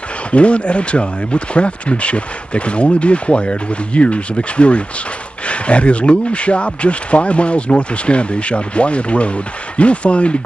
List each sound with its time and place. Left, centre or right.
0.3 s speech: left